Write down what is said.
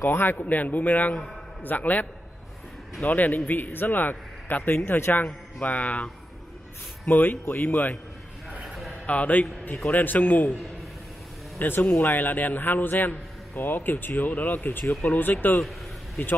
Có hai cụm đèn boomerang dạng LED, đó đèn định vị rất là cá tính, thời trang và mới của i10. Ở đây thì có đèn sương mù. Đèn sương mù này là đèn halogen, có kiểu chiếu đó là kiểu chiếu projector, thì cho.